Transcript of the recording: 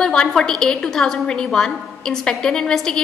148 2021, Inspector Investigation.